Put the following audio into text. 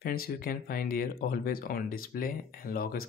Friends, you can find here always on display and lock.